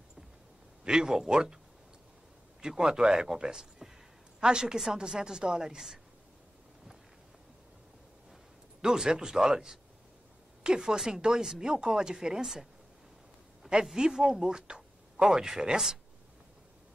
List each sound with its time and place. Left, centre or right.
0.8 s speech: centre
2.8 s speech: centre
8.8 s speech: centre
10.8 s speech: centre
11.7 s speech: centre
13.9 s speech: centre